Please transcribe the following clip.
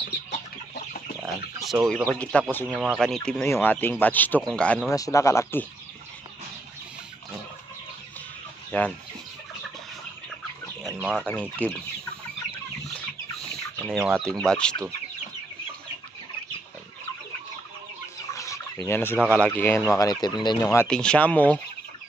Yan. So ipapakita ko sa inyo mga kanitive, no, yung ating batch 2 kung gaano na sila kalaki. Yan. Yan mga kanitive. Yan na yung ating batch 2. Ganyan na sila kalaki ngayon mga kanitive. And then yung ating Shamo.